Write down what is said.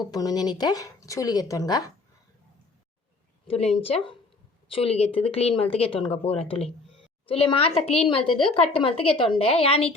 ಉಪ್ಪುಂಡು ನೆನಿತೆ ಚೂಲಿಗೆತ್ತೊನ್ಗ. ತುಲೆ ಇಂಚ ಚೂಲಿಗೆತ್ತದು ಕ್ಲೀನ್ ಮಲ್ತ್ ಗೆತ್ತೊನ್ಗ ಪೂರ. ತುಲೆ ತುಲೆ ಮಾತ ಕ್ಲೀನ್ ಮಲ್ತದು ಕಟ್ ಮಲ್ತ್ ಗೆತ್ತೊಂಡೆ. ಯಾನ್.